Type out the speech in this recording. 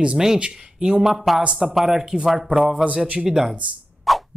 Simplesmente em uma pasta para arquivar provas e atividades.